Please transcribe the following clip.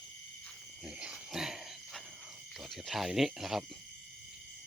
นี่ จอดเทียบท่าอยู่นี้นะครับ